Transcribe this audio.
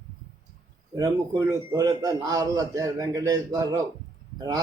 ప్రముఖులు తొలుత నార్ల వెంకటేశ్వరరావు.